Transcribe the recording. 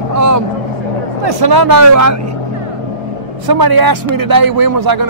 Listen, I know somebody asked me today when was I going